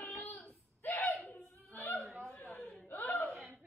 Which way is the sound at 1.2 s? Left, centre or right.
Left.